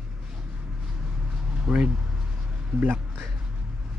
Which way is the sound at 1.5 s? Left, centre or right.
Right.